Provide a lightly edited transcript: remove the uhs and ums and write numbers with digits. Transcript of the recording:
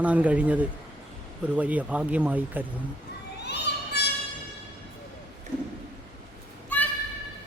കാണാൻ കഴിഞ്ഞത് ഒരു വലിയ ഭാഗ്യമായി കരുതുന്നു.